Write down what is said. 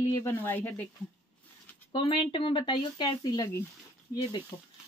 लिए बनवाई है। देखो कमेंट में बताइए कैसी लगी। ये देखो।